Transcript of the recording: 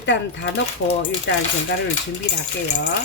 일단 다 넣고 일단 견과류를 준비를 할게요.